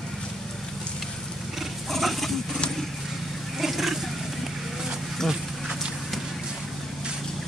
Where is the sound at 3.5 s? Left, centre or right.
Centre.